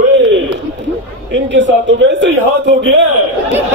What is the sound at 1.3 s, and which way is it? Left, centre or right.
A man's voice, right.